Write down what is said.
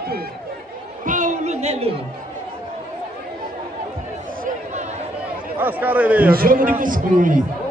Paulo Nelo. As carreirinhas. O jogo de cuscuz.